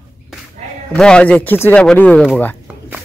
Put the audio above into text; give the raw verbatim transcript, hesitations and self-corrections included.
বয় যে খিচুড়ি বড়ি হয়ে যাবো গা।